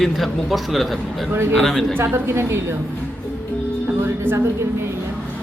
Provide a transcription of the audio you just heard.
দিন থাকবো, কষ্ট করে থাকবো কেন? পরে গিয়ে আরামে থাকি। চাদর কিনে নিয়ে এলাম, আমি ওর চাদর কিনে নিয়ে এলাম।